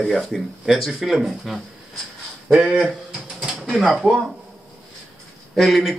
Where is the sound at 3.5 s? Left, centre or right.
Centre.